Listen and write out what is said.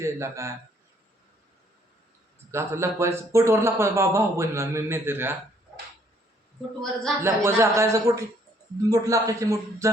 काय आता लपवायचं कोटवर लपवायचं भाऊ बहिणीला मी तर का? कुठवर झाकावी लपवा झाकायचं कुठ मोठ लाखाची मोठ.